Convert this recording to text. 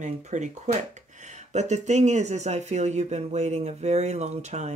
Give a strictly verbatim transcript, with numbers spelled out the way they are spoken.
Pretty quick. But the thing is, is I feel you've been waiting a very long time.